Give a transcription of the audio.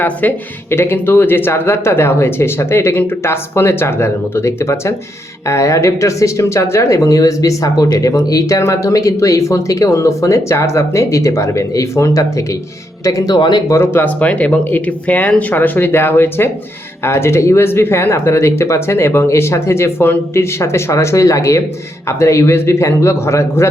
আছে। এটা কিন্তু যে চার্জারটা দেওয়া হয়েছে এর সাথে, এটা কিন্তু টাচ ফোনের চার্জারের মতো দেখতে পাচ্ছেন, adapter system charger এবং ইউএসবি সাপোর্টেড, এবং এইটার মাধ্যমে কিন্তু এই ফোন থেকে অন্য ফোনে চার্জ আপনি দিতে পারবেন এই ফোনটার থেকেই। এটা কিন্তু অনেক বড় প্লাস পয়েন্ট। এবং এটি ফ্যান সরাসরি দেওয়া হয়েছে, যেটা ইউএসবি ফ্যান আপনারা দেখতে পাচ্ছেন, এবং এর সাথে যে ফোনটির সাথে সরাসরি লাগিয়ে আপনারা ইউএসবি ফ্যানগুলো ঘোরাতে।